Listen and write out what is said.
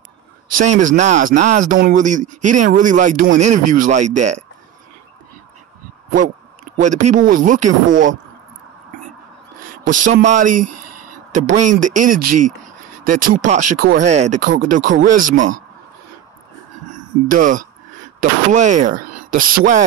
Same as Nas. Nas don't really, he didn't really like doing interviews like that. What the people was looking for was somebody to bring the energy that Tupac Shakur had, the charisma, the flair, the swagger.